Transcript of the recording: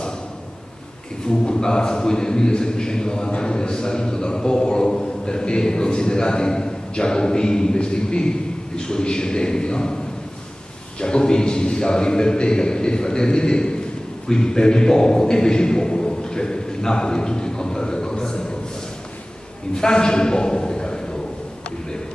Che fu quel palazzo poi nel 1799 assalito dal popolo perché considerati giacobini questi qui, i suoi discendenti, no? Giacobini significava liberté, égalité, fraternité, quindi per il popolo, e invece il popolo, cioè in Napoli è tutto il contrario, il contrario, il contrario. In Francia è il popolo che decapitò il re.